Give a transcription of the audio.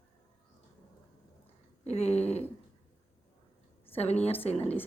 ఇది 7 ఇయర్స్ అయిందండి.